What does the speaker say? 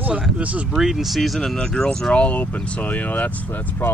This is breeding season and the girls are all open, so you know that's probably.